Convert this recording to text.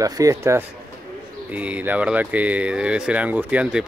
Las fiestas, y la verdad que debe ser angustiante.